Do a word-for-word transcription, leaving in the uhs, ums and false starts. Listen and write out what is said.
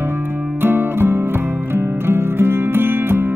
(no speech)